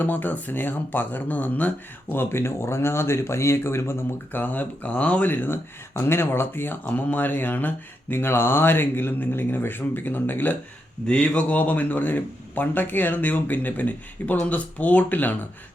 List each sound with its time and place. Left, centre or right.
0.0 s speech: left
4.4 s speech: left
5.3 s speech: left
11.0 s speech: centre